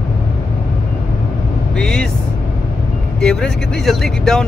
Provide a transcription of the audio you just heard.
20, average कितनी जल्दी down.